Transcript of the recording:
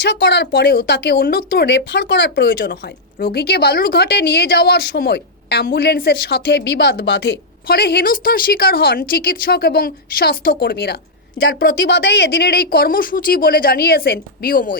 করার পরেও তাকে অন্যত্র রেফার করার প্রয়োজন হয়। রোগীকে বালুরঘাটে নিয়ে যাওয়ার সময় অ্যাম্বুলেন্সের সাথে বিবাদ বাধে, ফলে হেনস্থার শিকার হন চিকিৎসক এবং স্বাস্থ্যকর্মীরা, যার প্রতিবাদেই এদিনের এই কর্মসূচি বলে জানিয়েছেন বিওমই।